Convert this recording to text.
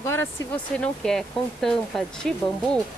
Agora, se você não quer com tampa de bambu,